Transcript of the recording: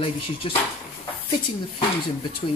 Lady, she's just fitting the fuse in between.